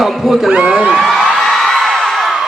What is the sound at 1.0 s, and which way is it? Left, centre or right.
Speech, centre.